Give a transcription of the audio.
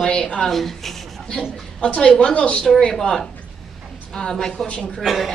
I'll tell you one little story about my coaching career.